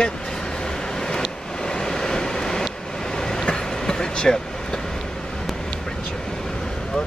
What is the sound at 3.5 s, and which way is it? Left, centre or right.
Train, left.